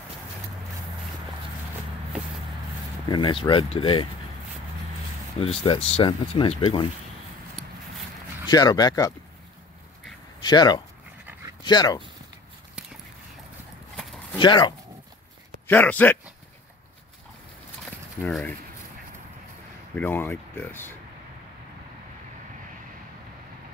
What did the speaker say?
Got a nice red today. Just that scent. That's a nice big one. Shadow, back up. Shadow. Shadow. Shadow. Shadow, sit. All right. We don't like this.